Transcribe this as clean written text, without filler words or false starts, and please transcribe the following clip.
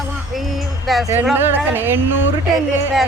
ഈ 800 ടണ്ണ്.